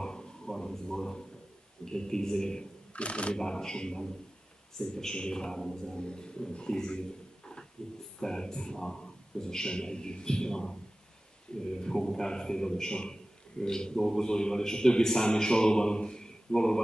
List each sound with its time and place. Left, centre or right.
0.0 s a sound: centre
1.9 s a man's voice: centre
2.9 s speech: left
3.3 s a man's voice: centre